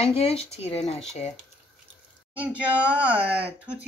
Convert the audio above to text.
رنگش تیره نشه. اینجا توتی.